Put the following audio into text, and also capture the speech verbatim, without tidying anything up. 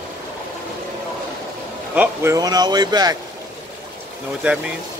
Oh, we're on our way back. You know what that means?